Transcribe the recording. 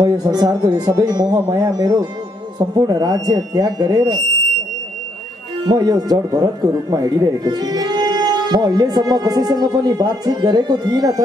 म यो संसारको यो सबै मोह माया, मेरो सम्पूर्ण राज्य त्याग गरेर म यो जड भरतको रूपमा हिँडिरहेको छु। म अहिलेसम्म कसैसँग पनि बातचित गरेको थिइनँ।